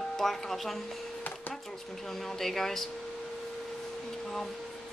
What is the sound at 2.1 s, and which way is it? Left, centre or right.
Speech, centre.